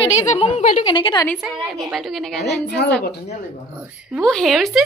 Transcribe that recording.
দেখিছে মোৰ মোবাইলটো কেনেকে টানিছে, মোবাইলটো কেনেকে টানিছে। ভাল হ'ব, ধুনীয়া লাগিব। মোৰ হেয়াৰ।